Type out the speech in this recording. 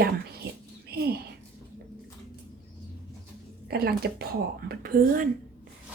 ยำเห็ดแม่ กำลังจะผอมเพื่อนๆ